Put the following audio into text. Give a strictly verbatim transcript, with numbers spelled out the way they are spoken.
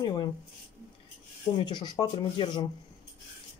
Помните, что шпатель мы держим.